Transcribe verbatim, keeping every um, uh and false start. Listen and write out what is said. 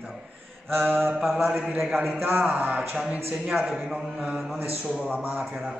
Eh, parlare di legalità ci hanno insegnato che non, non è solo la mafia, la